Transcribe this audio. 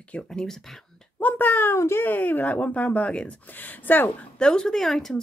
Cute. And he was £1. £1, yay, we like £1 bargains. So those were the items.